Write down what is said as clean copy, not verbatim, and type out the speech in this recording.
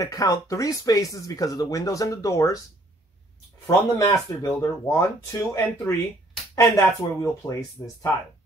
Count 3 spaces because of the windows and the doors from the master builder, 1, 2, and 3, and that's where we'll place this tile.